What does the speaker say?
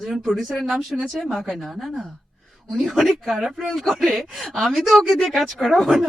যখন প্রডিউসারের নাম শুনেছে, মা কয় না না না, উনি অনেক খারাপ রোল করে, আমি তো ওকে দিয়ে কাজ করাবো না।